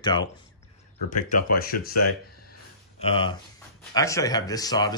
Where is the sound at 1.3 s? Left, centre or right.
Left.